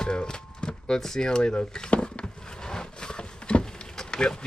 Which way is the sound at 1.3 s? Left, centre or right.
Left.